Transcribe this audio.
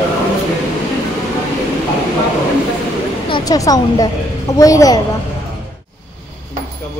अच्छा साउंड है, वही रहेगा।